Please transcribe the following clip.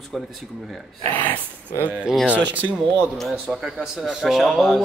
Uns 45 mil reais. Isso eu acho que sem módulo, né? Só a carcaça, a caixa base.